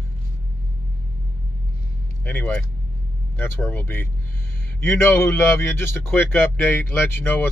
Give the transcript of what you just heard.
Anyway, that's where we'll be. You know who love you. Just a quick update, let you know what's